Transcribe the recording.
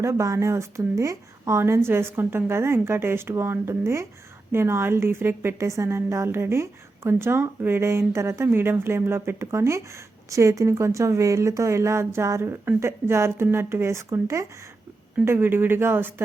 బాగానే వస్తుంది. ఆనియన్స్ వేసుకుంటాం కదా, ఇంకా టేస్ట్ బాగుంటుంది. నేను ఆయిల్ డీప్ ఫ్రైకి పెట్టేశానండి ఆల్రెడీ. కొంచెం వేడైన తర్వాత మీడియం ఫ్లేమ్లో పెట్టుకొని చేతిని కొంచెం వేళ్ళతో ఇలా జారుతున్నట్టు వేసుకుంటే అంటే విడివిడిగా వస్తాయి.